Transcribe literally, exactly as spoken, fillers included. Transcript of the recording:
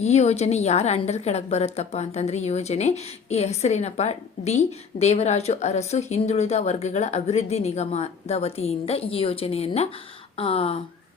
ಈ ಯೋಜನೆ ಯಾರ ಅಂಡರ್ ಕೆಳಗೆ ಬರುತ್ತಪ್ಪ ಅಂತಂದರೆ, ಈ ಯೋಜನೆ ಈ ಹೆಸರೇನಪ್ಪ? ಡಿ ದೇವರಾಜು ಅರಸು ಹಿಂದುಳಿದ ವರ್ಗಗಳ ಅಭಿವೃದ್ಧಿ ನಿಗಮದ ವತಿಯಿಂದ ಈ ಯೋಜನೆಯನ್ನು.